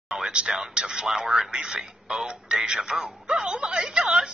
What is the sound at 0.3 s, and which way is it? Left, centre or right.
Speech, right.